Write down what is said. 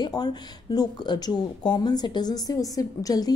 और लोग जो कॉमन सिटीजन्स थे उससे जल्दी।